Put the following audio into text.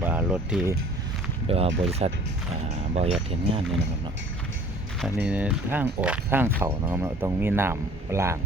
รถที่ บริษัท บ่าวยอดเฮ็ดงานนี่นะครับเนาะ อันนี้ทางออกทางเข้านะครับเนาะ ต้องมีน้ำล้าง